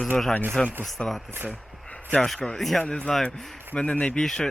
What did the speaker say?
Розважання, зранку вставати, це тяжко, я не знаю. Мене найбільше.